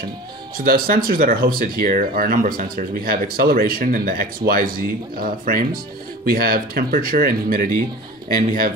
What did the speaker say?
So the sensors that are hosted here are a number of sensors. We have acceleration in the XYZ frames, we have temperature and humidity, and we have